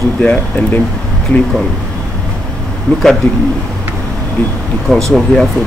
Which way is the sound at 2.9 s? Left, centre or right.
Left.